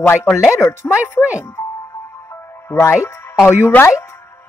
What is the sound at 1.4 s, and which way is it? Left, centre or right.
Music, left.